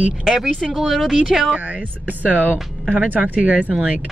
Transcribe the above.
Every single little detail. Guys, so I haven't talked to you guys in like